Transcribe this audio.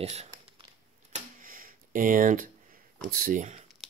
And let's see.